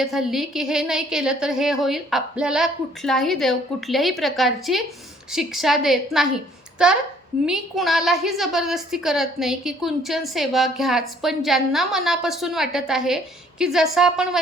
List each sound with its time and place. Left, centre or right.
0.0 s a woman's voice: centre